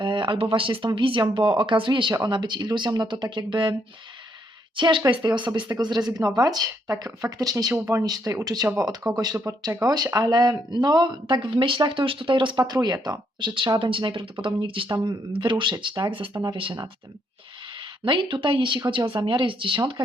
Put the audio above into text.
albo właśnie z tą wizją, bo okazuje się ona być iluzją, no to tak jakby ciężko jest tej osobie z tego zrezygnować, tak faktycznie się uwolnić tutaj uczuciowo od kogoś lub od czegoś, ale no tak w myślach to już tutaj rozpatruję to, że trzeba będzie najprawdopodobniej gdzieś tam wyruszyć, tak? Zastanawia się nad tym. No i tutaj jeśli chodzi o zamiary, jest dziesiątka.